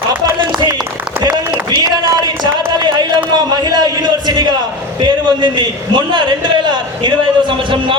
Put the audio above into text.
అప్పటి నుంచి తెలంగాణ వీరనారి చాకలి ఐలమ్మ మహిళా యూనివర్సిటీగా పేరు పొందింది. మొన్న 2025 సంవత్సరం.